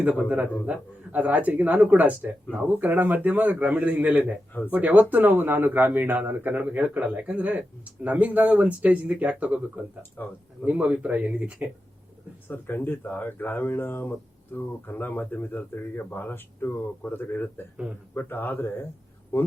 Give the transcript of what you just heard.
ಬಂದರಾದ್ರಿಂದ ಅದ್ರ ಆಚೆಗೆ ನಾನು ಕೂಡ ಅಷ್ಟೇ, ನಾವು ಕನ್ನಡ ಮಾಧ್ಯಮ ಗ್ರಾಮೀಣದ ಹಿನ್ನೆಲೆನೆ. ಬಟ್ ಯಾವತ್ತು ನಾವು ನಾನು ಗ್ರಾಮೀಣ, ನಾನು ಕನ್ನಡ ಹೇಳ್ಕೊಳ್ಳಲ್ಲ. ಯಾಕಂದ್ರೆ ನಮಗ್ ನಾವೇ ಒಂದ್ ಸ್ಟೇಜ್ ಹಿಂದಕ್ಕೆ ಯಾಕೆ ತಗೋಬೇಕು ಅಂತ. ನಿಮ್ಮ ಅಭಿಪ್ರಾಯ ಏನಿದಕ್ಕೆ? ಸರ್, ಖಂಡಿತ ಗ್ರಾಮೀಣ ಮತ್ತು ಕನ್ನಡ ಮಾಧ್ಯಮ ವಿದ್ಯಾರ್ಥಿಗಳಿಗೆ ಬಹಳಷ್ಟು ಕೊರತೆಗಳಿರುತ್ತೆ. ಬಟ್ ಆದ್ರೆ.